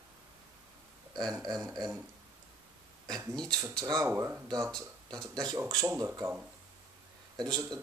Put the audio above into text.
En het niet vertrouwen dat je ook zonder kan. En dus het